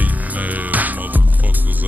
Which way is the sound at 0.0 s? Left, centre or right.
Right.